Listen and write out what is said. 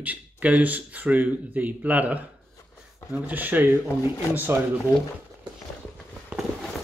Which goes through the bladder. And I'll just show you on the inside of the ball.